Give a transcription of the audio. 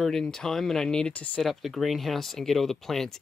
In time, and I needed to set up the greenhouse and get all the plants.